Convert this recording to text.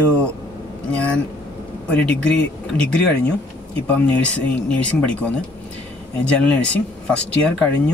ഞാൻ ഒരു ഡിഗ്രി കഴിഞ്ഞു. ഇപ്പം nursing പഠിക്കുമെന്ന്, general nursing first year കഴിഞ്ഞു.